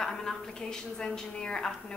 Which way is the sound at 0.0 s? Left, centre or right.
Centre.